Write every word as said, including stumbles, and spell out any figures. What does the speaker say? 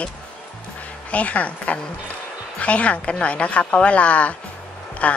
ให้ห่างกัน ให้ห่างกันหน่อยนะคะ เพราะเวลา